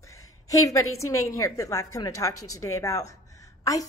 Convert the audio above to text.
Hey everybody, it's me Megan here at FitLife, coming to talk to you today about, I